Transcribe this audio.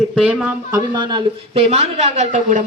ప్రేమ అభిమానాలు, ప్రేమానురాగాలతో కూడా.